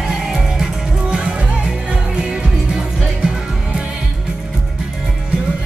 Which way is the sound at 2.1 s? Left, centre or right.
Centre.